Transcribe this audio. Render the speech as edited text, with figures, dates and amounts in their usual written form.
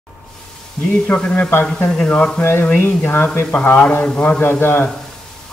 जी इस वक्त मैं पाकिस्तान के नॉर्थ में आया, वहीं जहाँ पे पहाड़ है, बहुत ज़्यादा।